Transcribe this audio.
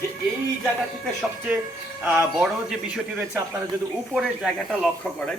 এই জায়গাটিতে সবচেয়ে বড় যে বিষয়টি রয়েছে, আপনারা যদি উপরের জায়গাটা লক্ষ্য করেন।